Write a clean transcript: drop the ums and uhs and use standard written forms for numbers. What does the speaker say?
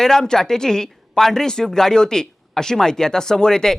जयराम चाटेची ही पांढरी स्विफ्ट गाडी होती, अशी माहिती आता समोर येते.